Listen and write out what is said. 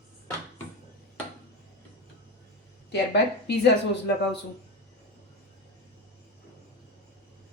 ત્યારબાદ pizza sauce લગાવશું.